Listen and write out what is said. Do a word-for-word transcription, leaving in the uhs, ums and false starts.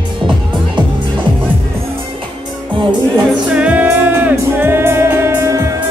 Are we are strangers?